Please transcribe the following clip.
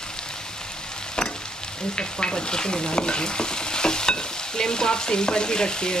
इन सबको आप अच्छे से मिला लीजिए। फ्लेम को आप सिम पर ही रखिए।